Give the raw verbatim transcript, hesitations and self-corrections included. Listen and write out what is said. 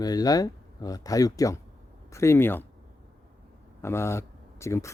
금요일날 어, 다육경 프리미엄 아마 지금.